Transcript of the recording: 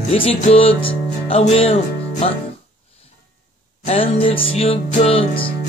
If you're good, I will. And if you're good,